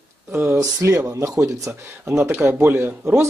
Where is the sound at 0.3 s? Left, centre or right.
Right.